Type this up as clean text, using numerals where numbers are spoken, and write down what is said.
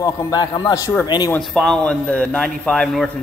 Welcome back. I'm not sure if anyone's following the 95 North and